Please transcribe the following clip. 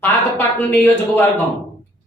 పాతపట్నం నియోజకవర్గం.